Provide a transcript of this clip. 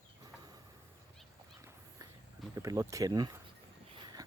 อันนี้ก็เป็นรถเข็น